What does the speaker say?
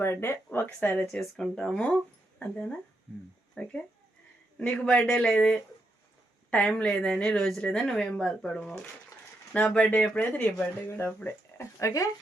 Birthday ఒకసారి చేసుకుంటాము, అంతేనా? ఓకే. నీకు బర్త్డే లేదు, టైం లేదని, రోజు లేదని నువ్వేం బాధపడము. నా బర్త్డే ఎప్పుడైతే నీ బర్త్డే కూడా అప్పుడే. ఓకే.